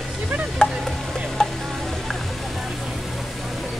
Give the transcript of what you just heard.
ഇവിടെ.